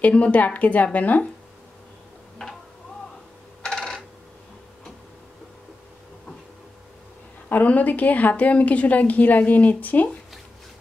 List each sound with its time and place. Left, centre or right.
0.0 s a woman's voice: left
3.6 s coin: centre
7.4 s a woman's voice: left